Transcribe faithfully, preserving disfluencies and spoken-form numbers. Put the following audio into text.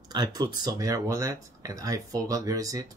I put somewhere wallet and I forgot where is it.